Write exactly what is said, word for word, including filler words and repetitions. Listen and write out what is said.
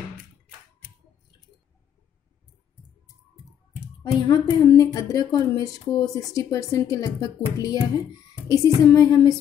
और यहाँ पे हमने अदरक और मिर्च को साठ परसेंट के लगभग कूट लिया है। इसी समय हम इस